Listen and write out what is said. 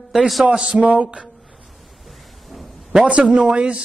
They saw smoke, lots of noise.